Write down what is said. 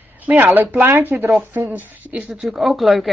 Maar ja, leuk plaatje erop is natuurlijk ook leuk.